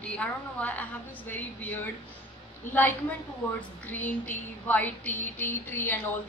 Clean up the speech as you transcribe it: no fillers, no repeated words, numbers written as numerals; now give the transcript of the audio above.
Tea. I don't know why I have this very weird liking towards green tea, white tea, tea tree and all.